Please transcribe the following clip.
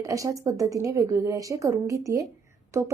अशाच पद्धतीने वेगवेगळे असे करून घेते. तो.